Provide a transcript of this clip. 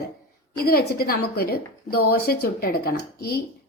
ഇത് വെച്ചിട്ട് നമുക്കൊരു ദോശ ചുട്ടെടുക്കണം. ഈ